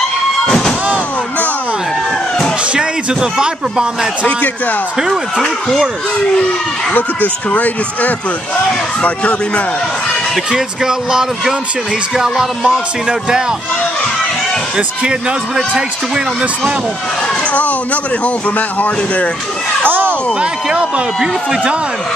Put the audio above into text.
Oh, no. Shades of the Viper Bomb that time. He kicked out. 2 3/4. Look at this courageous effort by Kirbie Mack. The kid's got a lot of gumption. He's got a lot of moxie, no doubt. This kid knows what it takes to win on this level. Oh, nobody home for Matt Hardy there. Oh! Back elbow, beautifully done.